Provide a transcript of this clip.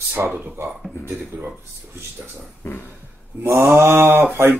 サードとか出てくるわけですよ、藤田さん。まあ、ファイン。